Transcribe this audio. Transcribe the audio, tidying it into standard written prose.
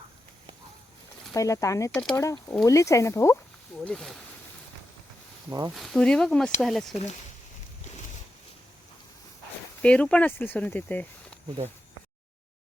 पहिला ताने तर तोडा. ओलीच आहे ना भाऊ? ओलीच आहे. मग. तुरी बघ मस्त झाल्यात सोनू. पेरू पण असतील सोनू तिथे. कुठे?